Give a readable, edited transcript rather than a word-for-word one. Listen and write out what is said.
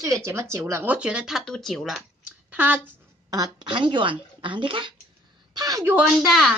這怎麼久了？我覺得它都久了，它啊很軟啊，你看，它軟的。